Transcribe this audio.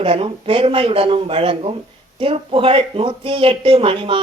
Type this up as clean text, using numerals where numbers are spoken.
பெருமையுடனும் வழங்கும் திருப்புகழ் 108 மணிமா.